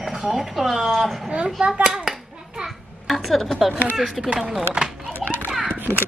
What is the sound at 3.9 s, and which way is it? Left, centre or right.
Speech, centre.